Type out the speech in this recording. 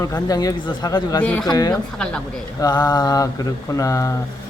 간장 여기서 사가지고 가실 거예요? 네, 한 병 사갈라고 그래요. 아, 그렇구나.